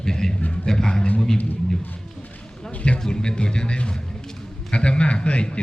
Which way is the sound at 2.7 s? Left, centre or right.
Left.